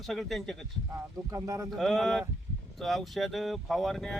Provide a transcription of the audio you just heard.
सगळं त्यांच्याकडच. हा, दुकानदारांचं तुम्हाला खत, औषध, फवारण्या.